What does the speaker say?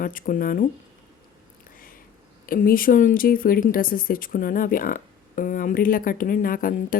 మార్చుకున్నాను. మీషో నుంచి feeding dresses తెచ్చుకున్నాను. అవి అంబ్రిల్లా కట్టుని నాకు అంత.